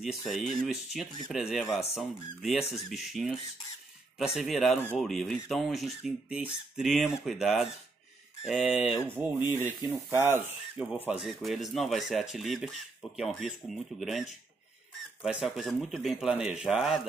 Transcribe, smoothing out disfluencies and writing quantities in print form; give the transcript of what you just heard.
Nisso aí, no instinto de preservação desses bichinhos, para se virar um voo livre. Então a gente tem que ter extremo cuidado. O voo livre aqui, no caso que eu vou fazer com eles, não vai ser at liberty, porque é um risco muito grande. Vai ser uma coisa muito bem planejada.